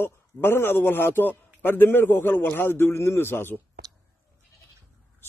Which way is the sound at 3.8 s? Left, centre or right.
Right.